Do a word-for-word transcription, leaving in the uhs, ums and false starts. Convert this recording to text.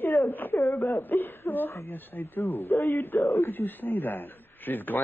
You don't care about me at all. Yes, I, yes, I do. No, you don't. How could you say that? She's